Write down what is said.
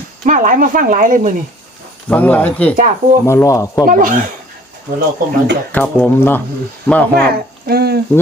มาหลายมาฟังหลายเลยมื้อนี้ ฟังหลายที่ จ้าปู มาล่อความหวัง มาเล่าความหมายจาก ครับผมเนาะ มาหอบ เออ